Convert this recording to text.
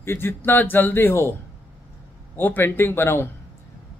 कि जितना जल्दी हो वो पेंटिंग बनाऊं।